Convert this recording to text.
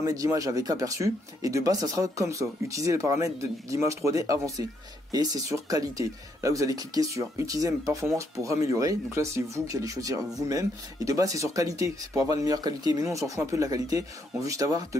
D'image avec aperçu, et de base ça sera comme ça, utiliser les paramètres d'image 3D avancés, et c'est sur qualité. Là vous allez cliquer sur utiliser mes performances pour améliorer, donc là c'est vous qui allez choisir vous-même, et de base c'est sur qualité, c'est pour avoir une meilleure qualité, mais nous on s'en fout un peu de la qualité, on veut juste avoir de